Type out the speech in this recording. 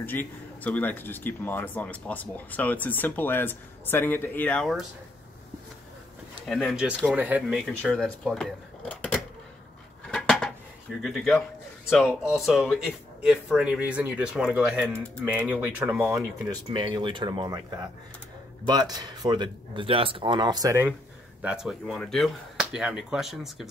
Energy, so we like to just keep them on as long as possible. So it's as simple as setting it to 8 hours and then just going ahead and making sure that it's plugged in. You're good to go. So also, if for any reason you just want to go ahead and manually turn them on, you can just manually turn them on like that. But for the dusk on-off setting, that's what you want to do. If you have any questions, give us